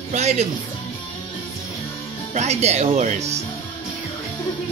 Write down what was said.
Ride him. Ride that horse.